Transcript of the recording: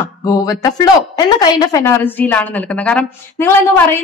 Go with the flow എന്ന kind of എനർജിയിലാണ് നിൽക്കുന്നത്. കാരണം നിങ്ങൾ എന്ന് പറയുന്ന